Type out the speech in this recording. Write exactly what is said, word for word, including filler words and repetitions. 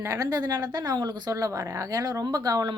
நடந்ததுனால தான் நான் உங்களுக்கு சொல்ல வரேன். ஆகையால் ரொம்ப கவனம்.